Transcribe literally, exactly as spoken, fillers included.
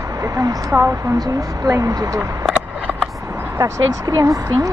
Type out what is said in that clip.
Porque tá um sol, tá um dia esplêndido. Tá cheio de criancinha.